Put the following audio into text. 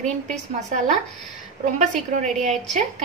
Green peas masala ரொம்ப சீக்கிரம் ready ஆயிடுச்சு.